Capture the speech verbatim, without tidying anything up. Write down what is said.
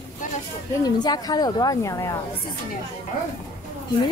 那你们家开了有多少年了呀？四十年。你们。